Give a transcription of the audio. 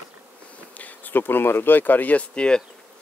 Stupul numărul 2, care este